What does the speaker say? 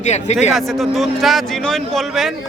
ঠিক আছে, তো দুধটা জিনোইন বলবেন।